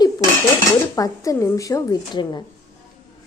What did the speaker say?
போட்டு ஒரு 10 நிமிஷம் விட்டுருங்க.